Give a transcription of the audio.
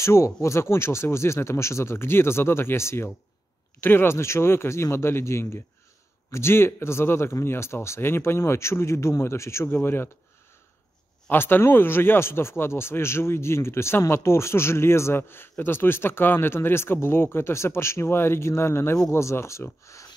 Все, вот закончился вот здесь на этой машине задаток. Где этот задаток я съел? Три разных человека им отдали деньги. Где этот задаток мне остался? Я не понимаю, что люди думают вообще, что говорят. А остальное уже я сюда вкладывал свои живые деньги. То есть сам мотор, все железо, это то есть стакан, это нарезка блока, это вся поршневая оригинальная, на его глазах все.